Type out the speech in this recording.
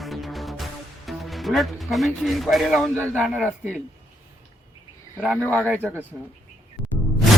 उलट कमिन्सची इन्क्वायरी लावून जर जाणार असतील तर आम्ही वागायचं कसं?